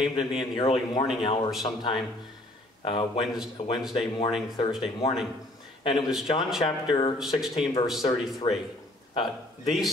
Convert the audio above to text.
Came to me in the early morning hours sometime Wednesday morning, Thursday morning. And it was John chapter 16, verse 33. These